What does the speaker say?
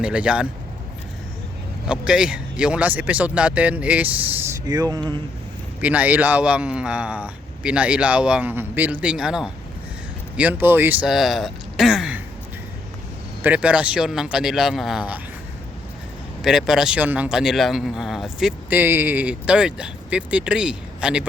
Nila dyan. Okay, yung last episode natin is yung pinailawang building ano. Yun po is preparasyon ng kanilang 53rd 53 anniversary.